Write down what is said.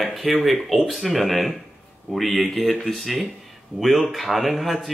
계획 없으면은 우리 얘기했듯이 will 가능하지.